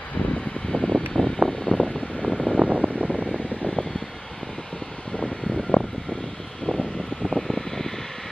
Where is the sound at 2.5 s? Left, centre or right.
Right.